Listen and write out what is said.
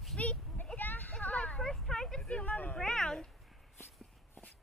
It's my first time to see him on the ground.